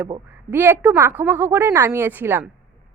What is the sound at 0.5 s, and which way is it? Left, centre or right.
A woman's voice, right.